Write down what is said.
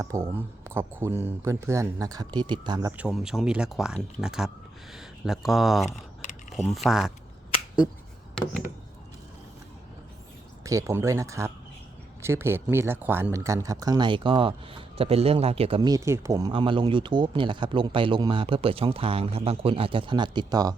ผมขอบคุณเพื่อนๆนะครับ ที่ติดตามรับชมช่องมีดและขวานนะครับ แล้วก็ ผมฝาก อึ๊บ เพจผมด้วยนะครับ ชื่อเพจมีดและขวานเหมือนกันครับ ข้างในก็จะเป็นเรื่องราวเกี่ยวกับมีดที่ผมเอามาลง YouTube เนี่ยแหละครับ ลงไปลงมาเพื่อเปิดช่องทางนะครับ บางคนอาจจะถนัดติดต่อ